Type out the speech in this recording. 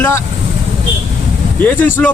ఏజెన్సీలో.